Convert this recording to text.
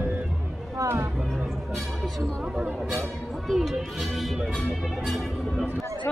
Aa. Şunlara bak.